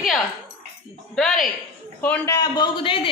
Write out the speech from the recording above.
ଦିଅ ଡ୍ରରେ ଫୋନଟା ବୋଉକୁ ଦେଇଦେ।